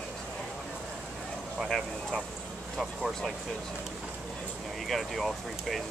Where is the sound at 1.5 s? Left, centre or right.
Centre.